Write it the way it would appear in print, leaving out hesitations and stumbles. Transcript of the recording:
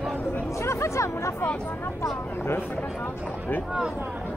Ce la facciamo una foto, Anna? Eh? Sì.